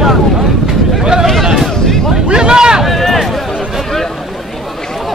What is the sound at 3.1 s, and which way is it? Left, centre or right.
Music, centre.